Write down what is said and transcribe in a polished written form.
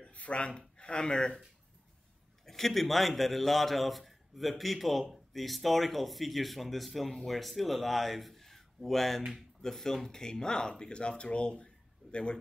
Frank Hammer. Keep in mind that a lot of the people, the historical figures from this film, were still alive when the film came out, because after all, they were